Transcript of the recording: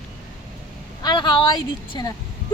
আর হাওয়াই দিচ্ছে না।